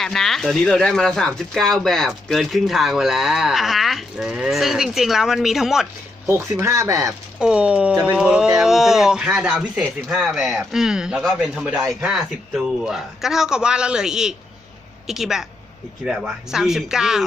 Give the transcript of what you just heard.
บนะ ตอนนี้เราได้มาละ39 แบบเกินครึ่งทางมาแล้ว อ่ะฮะ ซึ่งจริง ๆ แล้วมันมีทั้งหมด 65 แบบ โอ้ จะเป็นโฮโลแกรมเขาเรียก5ดาวพิเศษ 15 แบบ อืม แล้วก็เป็นธรรมดาอีก 50 ตัว ก็เท่ากับว่าเราเหลืออีกกี่แบบ อีกกี่แบบวะ 39